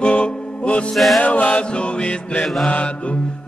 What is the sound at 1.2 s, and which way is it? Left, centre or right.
Chant, left.